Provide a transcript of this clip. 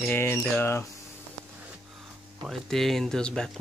And right there in those back.